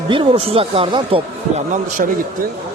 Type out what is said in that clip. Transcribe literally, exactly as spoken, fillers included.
Bir vuruş uzaklardan, top yandan dışarı gitti.